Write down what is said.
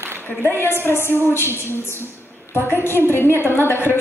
Когда я спросила учительницу, по каким предметам надо хорошо